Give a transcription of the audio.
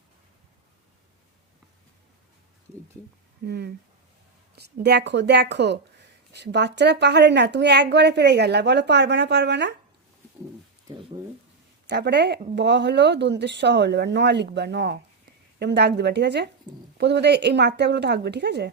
হুম, দেখো দেখো, বাচ্চারা পাহাড়ে না, তুমি একবারে পেরে গেলা। বলো পারবা না, পারবা না? তারপরে ব হলো, দন্তের স হলো, এবার ন লিখবা, ন এরকম দাগ দিবা, ঠিক আছে? প্রথমত এই মাত্রাগুলো থাকবে, ঠিক আছে?